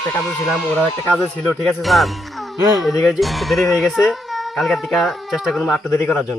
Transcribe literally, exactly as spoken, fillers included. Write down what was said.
একটা কাজে ছিলাম, ওরা একটা কাজে ছিল, ঠিক আছে স্যার? হুম। এদিকে যে একটু দেরি হয়ে গেছে, কালকের থেকে চেষ্টা করবো একটু দেরি করার জন্য।